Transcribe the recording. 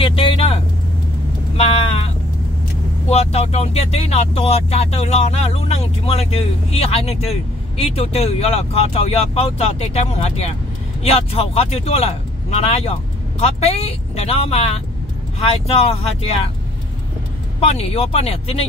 Tê nữa mà của tàu trong tiết tế nó tua cha từ lo nó lúc năng chỉ mua lên từ ý hai năng từ ý từ từ giờ là khó tàu giờ bao giờ tê tâm hả tiền giờ sầu khó từ tua là nó nói giờ khó bé để nó mà hai cho hai tiền bao nhiêu bao nhiêu.